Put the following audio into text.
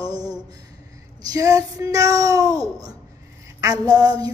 Just know I love you.